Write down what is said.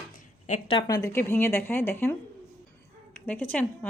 একটা আপনাদেরকে ভেঙে দেখায়, দেখেন, দেখেছেন?